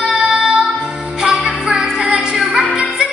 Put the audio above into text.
Have your friends collect your records.